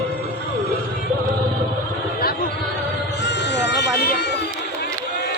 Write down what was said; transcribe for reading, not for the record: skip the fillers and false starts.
এবার আমরা বাড়ি যাবো।